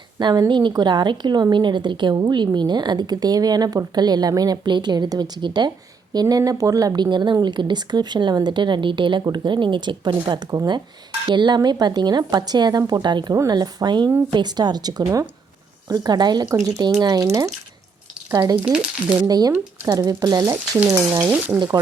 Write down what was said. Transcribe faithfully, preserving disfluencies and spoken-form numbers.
நான் வந்து இன்றைக்கி ஒரு அரை கிலோ மீன் எடுத்திருக்கேன், ஊளி மீன். அதுக்கு தேவையான பொருட்கள் எல்லாமே நான் பிளேட்டில் எடுத்து வச்சுக்கிட்டேன். என்னென்ன பொருள் அப்படிங்கிறத உங்களுக்கு டிஸ்கிரிப்ஷனில் வந்துட்டு நான் டீட்டெயிலாக கொடுக்குறேன், நீங்கள் செக் பண்ணி பார்த்துக்கோங்க. எல்லாமே பார்த்திங்கன்னா பச்சையாக தான் போட்டு அரைக்கணும், நல்லா ஃபைன் பேஸ்ட்டாக அரைச்சிக்கணும். ஒரு கடாயில் கொஞ்சம் தேங்காய் எண்ணெய், கடுகு, வெந்தயம், கருவேப்பிலை, சின்ன வெங்காயம் இந்த.